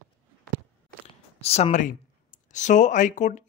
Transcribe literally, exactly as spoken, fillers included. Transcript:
Summary. So I could.